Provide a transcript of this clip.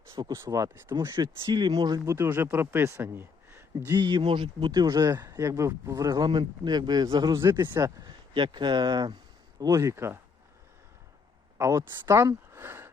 Сфокусуватись. Тому що цілі можуть бути вже прописані, дії можуть бути вже якби в регламент, ну, якби загрузитися як логіка. А от стан.